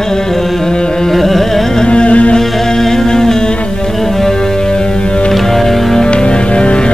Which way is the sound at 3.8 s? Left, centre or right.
Centre.